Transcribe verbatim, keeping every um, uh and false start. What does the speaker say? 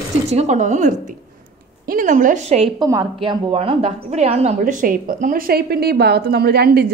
Stitching കൊണ്ടുവന്ന് നിർത്തി. ഇനി നമ്മൾ ഷേപ്പ് മാർക്ക് ചെയ്യാൻ പോവാണ്. ദാ ഇവിടെയാണ് നമ്മളുടെ ഷേപ്പ്. നമ്മൾ ഷേപ്പിന്റെ ഈ ഭാഗത്ത് നമ്മൾ രണ്ട് ഇഞ്ച്.